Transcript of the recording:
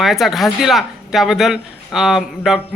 मायेचा घास दिला त्याबद्दल.